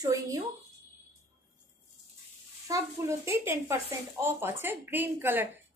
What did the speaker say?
Showing you. সবগুলোতেই 10% of আছে। Green colour.